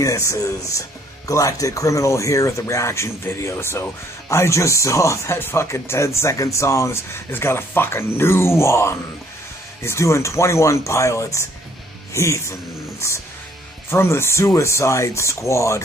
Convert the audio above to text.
Penises. Galactic Criminal here with a reaction video. So I just saw that fucking 10 Second Songs has got a fucking new one. He's doing 21 Pilots, Heathens, from the Suicide Squad.